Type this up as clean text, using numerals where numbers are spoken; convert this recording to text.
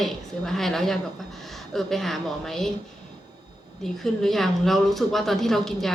ซื้อมาให้แล้วญาติบอกว่าเออไปหาหมอไหม ดีขึ้นหรือยังเรารู้สึกว่าตอนที่เรากินยา